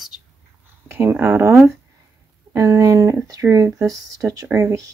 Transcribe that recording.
Came out of, and then through this stitch over